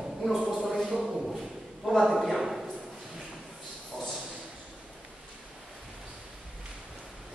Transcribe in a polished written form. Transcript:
Uno spostamento, uno. Provate piano questa cosa. Forza.